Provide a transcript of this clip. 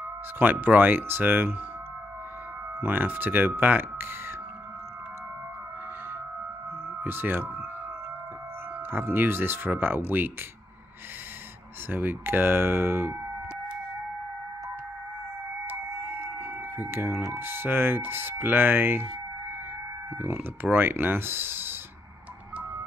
It's quite bright, so might have to go back. You see, I haven't used this for about a week. So we go, if we go like so, display, we want the brightness.